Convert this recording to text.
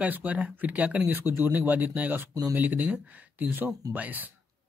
का स्क्वायर है। फिर क्या करेंगे, इसको जोड़ने के बाद जितना आएगा उसको पुनः में लिख देंगे 322।